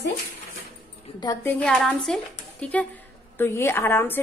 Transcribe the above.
ढक देंगे आराम से, ठीक है। तो ये आराम से।